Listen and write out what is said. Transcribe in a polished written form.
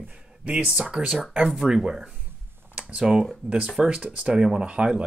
These suckers are everywhere. So this first study I want to highlight.